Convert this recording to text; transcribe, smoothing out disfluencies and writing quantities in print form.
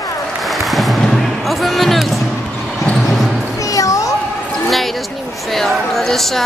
Over een minuut. Veel? Nee, dat is niet veel. Dat is.